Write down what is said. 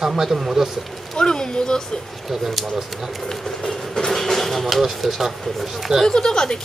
3枚とも戻す。俺も戻す。じゃあ全部戻すね。戻してシャッフルして。こういうことができ。